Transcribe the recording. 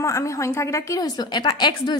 আমি সংখ্যাকেইটা কি ধৰিছিলোঁ? এটা এক্স ধৰিছিলোঁ।